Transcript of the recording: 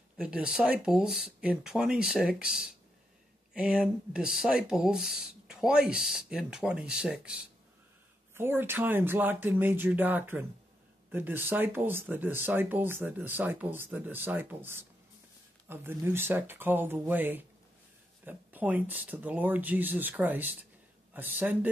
The disciples in 26, and disciples twice in 26. Four times locked in major doctrine. The disciples, the disciples, the disciples, the disciples of the new sect called the Way that points to the Lord Jesus Christ ascended.